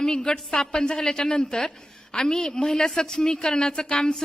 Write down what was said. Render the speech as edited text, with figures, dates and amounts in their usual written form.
आम्ही गट स्थापन झाल्याच्या नंतर आम्ही महिला सक्षमीकरणाचं काम.